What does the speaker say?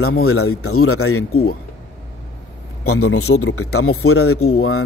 Hablamos de la dictadura que hay en Cuba, cuando nosotros que estamos fuera de Cuba.